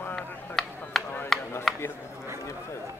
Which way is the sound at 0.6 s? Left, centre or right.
Centre.